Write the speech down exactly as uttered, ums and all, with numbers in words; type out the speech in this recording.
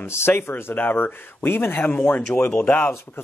Safer as a diver. We even have more enjoyable dives because